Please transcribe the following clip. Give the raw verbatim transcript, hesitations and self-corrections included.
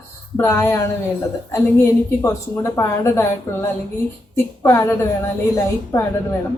ബ്രായാണ് വേണ്ടത്, അല്ലെങ്കിൽ എനിക്ക് കുറച്ചും കൂടെ പാഡഡ് ആയിട്ടുള്ള, അല്ലെങ്കിൽ തിക്ക് പാഡഡ് വേണം, അല്ലെങ്കിൽ ലൈറ്റ് പാഡഡ് വേണം.